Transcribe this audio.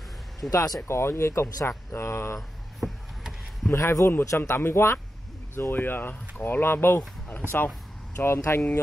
Chúng ta sẽ có những cái cổng sạc 12V 180W, rồi có loa Bose ở đằng sau cho âm thanh.